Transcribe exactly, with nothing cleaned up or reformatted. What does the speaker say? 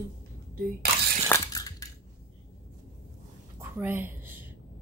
Three. Crash.